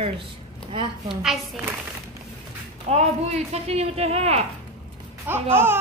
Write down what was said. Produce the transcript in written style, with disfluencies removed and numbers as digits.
I see. Oh, boy, you're touching it with your hat. Uh-oh.